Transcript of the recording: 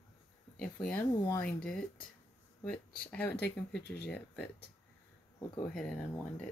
If we unwind it, which I haven't taken pictures yet, but we'll go ahead and unwind it.